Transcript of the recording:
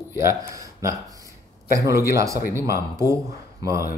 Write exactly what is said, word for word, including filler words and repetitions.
Ya. Nah, teknologi laser ini mampu